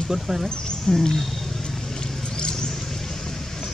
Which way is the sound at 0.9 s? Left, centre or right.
Left.